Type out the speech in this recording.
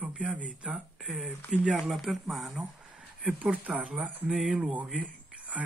Propria vita, pigliarla per mano e portarla nei luoghi.